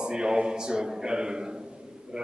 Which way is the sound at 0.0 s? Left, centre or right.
Centre.